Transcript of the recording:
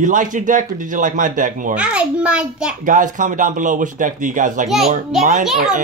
You liked your deck or did you like my deck more? I like my deck. Guys, comment down below which deck do you guys like more, mine or